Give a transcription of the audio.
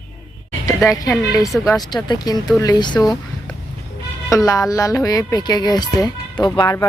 তো দেখেন লিচু গাছটাতে কিন্তু লিচু লাল লাল হয়ে পেকে গেছে। তো বারবার।